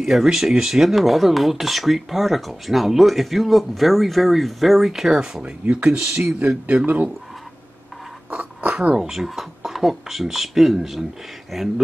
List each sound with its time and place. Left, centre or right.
0.0 s speech: centre
5.4 s speech: right
8.4 s a sound: right
8.9 s speech: centre